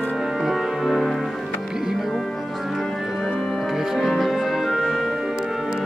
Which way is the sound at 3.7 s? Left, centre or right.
Centre.